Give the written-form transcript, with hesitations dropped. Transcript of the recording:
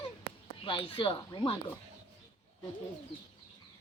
পাইছো, উমা গো।